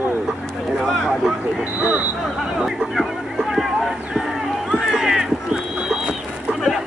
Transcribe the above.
And I'll probably take a.